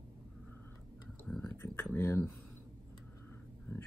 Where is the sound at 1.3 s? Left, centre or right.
Centre.